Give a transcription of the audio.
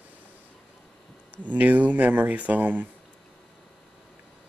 New memory foam.